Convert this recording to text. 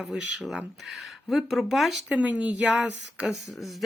Вишила. Ви пробачте мені, я з